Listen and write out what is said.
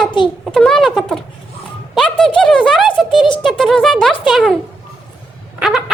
তুই এত ময়লা কত? এ তুই কি রোজা রয়েছে? 30টা তো রোজা ধরছে এখন। আবার।